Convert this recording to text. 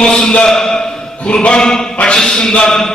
Kurban açısından.